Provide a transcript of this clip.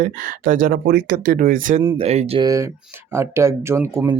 তাই যারা পরীক্ষার্থী রয়েছেন, এই যে ট্যাগজন কুমিল্লা।